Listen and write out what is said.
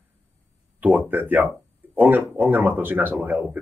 Tuotteet ja ongelmat on sinänsä ollut helpompi.